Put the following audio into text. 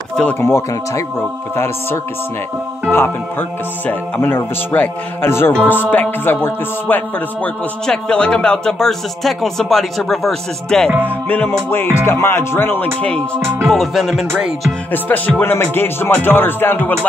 I feel like I'm walking a tightrope without a circus net. Popping Percocet, I'm a nervous wreck. I deserve respect cause I work this sweat for this worthless check. Feel like I'm about to burst this tech on somebody to reverse this debt. Minimum wage, got my adrenaline caged, full of venom and rage, especially when I'm engaged and my daughter's down to her